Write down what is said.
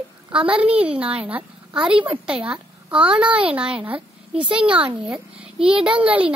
அமர்நீதி நாயனார், அரிவாட்டாயர், ஆனாய நாயனார், இசைஞானியர், இடங்களின்.